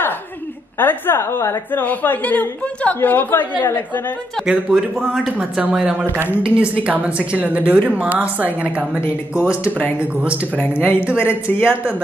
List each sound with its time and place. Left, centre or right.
0.7 s a woman's voice: left
1.7 s a woman's voice: left
4.5 s speech: centre
4.9 s speech: centre
5.4 s a woman's voice: right
9.7 s a woman's voice: left
9.9 s a woman's voice: right
10.5 s a woman's voice: left
11.0 s a woman's voice: right
11.4 s a woman's voice: left